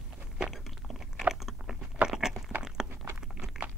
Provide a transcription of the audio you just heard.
(no speech)